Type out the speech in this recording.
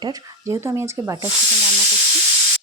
যেহেতু আমি আজকে বাটার চিকেন রান্না করছি।